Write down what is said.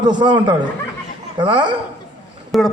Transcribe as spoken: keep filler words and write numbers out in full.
చూస్తూ ఉంటాడు కదా.